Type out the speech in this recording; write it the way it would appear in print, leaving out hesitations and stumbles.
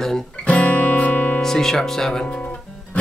Then C sharp 7.